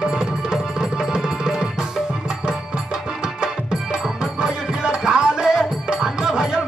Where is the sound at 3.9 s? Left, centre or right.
Centre.